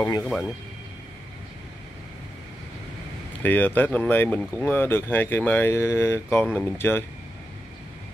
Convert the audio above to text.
Nha các bạn nhé. Thì Tết năm nay mình cũng được hai cây mai con này mình chơi.